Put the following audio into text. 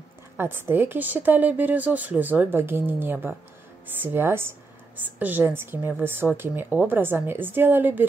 Ацтеки считали бирюзу слезой богини неба. Связь с женскими высокими образами сделали